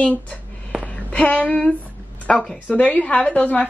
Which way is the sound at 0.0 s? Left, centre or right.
Left.